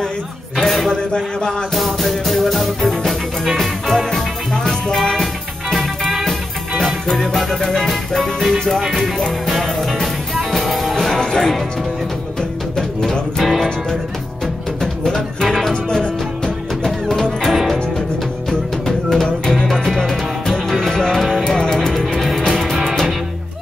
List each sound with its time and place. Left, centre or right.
0.6 s a sound: centre
1.7 s music: centre
7.9 s music: centre
11.1 s music: centre
14.8 s music: centre
15.4 s music: centre
15.7 s music: centre